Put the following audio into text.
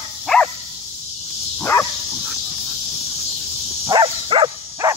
(no speech)